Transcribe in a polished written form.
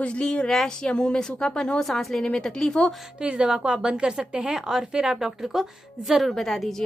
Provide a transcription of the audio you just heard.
खुजली, रैश या मुंह में सूखापन हो, सांस लेने में तकलीफ हो, तो इस दवा को आप बंद कर सकते हैं और फिर आप डॉक्टर को ज़रूर बता दीजिए।